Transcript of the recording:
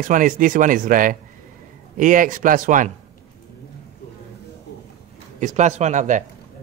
This one is rare. EX plus 1. It's plus 1 up there.